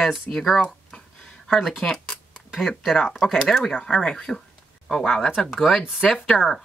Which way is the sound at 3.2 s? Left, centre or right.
Centre.